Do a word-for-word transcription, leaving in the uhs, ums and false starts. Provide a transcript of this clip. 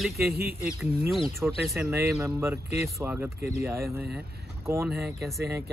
के ही एक न्यू छोटे से नए मेंबर के स्वागत के लिए आए हुए हैं। कौन है, कैसे हैं, क्या।